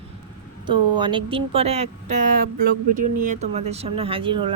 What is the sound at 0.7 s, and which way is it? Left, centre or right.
Speech, centre.